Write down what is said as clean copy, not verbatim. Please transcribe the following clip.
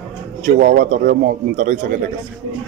Chihuahua, Torreón, Monterrey, Zacatecas.